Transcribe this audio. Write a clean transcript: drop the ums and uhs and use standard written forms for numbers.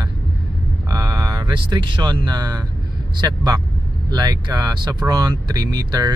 Restriction na setback, like sa front 3 meters.